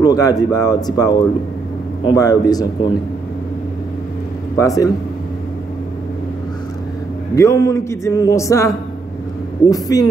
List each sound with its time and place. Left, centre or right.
0.0 s a man's voice: centre
4.6 s a man's voice: centre
7.3 s a man's voice: centre